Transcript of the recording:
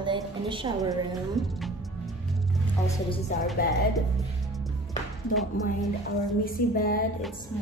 And the shower room. Also, this is our bed. Don't mind our messy bed. It's